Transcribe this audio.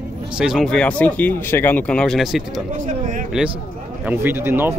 Vocês vão ver assim que chegar no canal Genesi Titano. Beleza? É um vídeo de 9